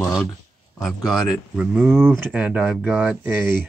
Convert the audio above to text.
Plug. I've got it removed, and I've got a